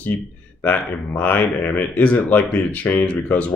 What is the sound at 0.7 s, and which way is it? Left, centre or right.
Speech, left.